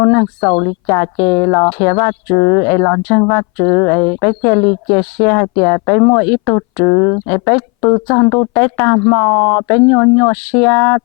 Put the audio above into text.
Năng sầu li cha chê lo thiệt va chữ ấy lon chân va chữ ấy bé chê li chê xe hay tiệt bé mua ít tu chữ ấy bé bự chân tu té ta mò bé nhô nhô xe.